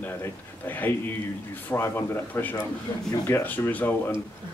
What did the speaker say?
There. They hate you, you thrive under that pressure, you'll get us a result. And